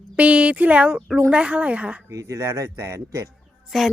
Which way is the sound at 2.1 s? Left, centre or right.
Right.